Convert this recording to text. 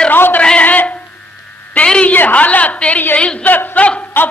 रौंद रहे हैं, तेरी ये हालत, तेरी ये इज्जत सख्त।